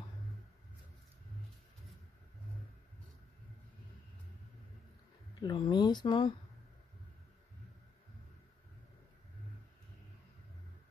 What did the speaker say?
Lo mismo.